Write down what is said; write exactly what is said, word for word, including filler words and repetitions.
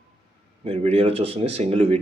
మీరు వీడియోలో చూస్తుంది సింగిల్.